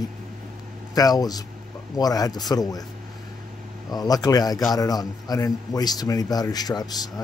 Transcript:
That was what I had to fiddle with. Luckily, I got it on. I didn't waste too many battery straps.